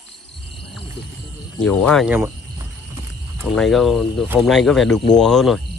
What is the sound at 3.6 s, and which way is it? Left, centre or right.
Speech, centre.